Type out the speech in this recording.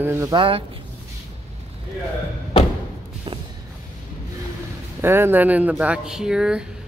And in the back. And then in the back here.